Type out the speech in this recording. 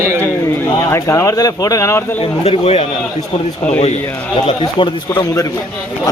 అది కనబడతలే, ఫోటో కనబడతలే. ముందరికి పోయి తీసుకుంటూ తీసుకుంటూ పోయి అట్లా తీసుకుంటూ తీసుకుంటా ముందరికి పోయి.